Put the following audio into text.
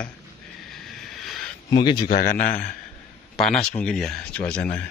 Mungkin juga karena panas mungkin ya cuacanya.